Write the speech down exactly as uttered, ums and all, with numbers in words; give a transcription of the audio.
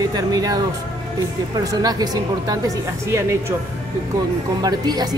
Determinados este, personajes importantes, y así han hecho con, con Martí, así.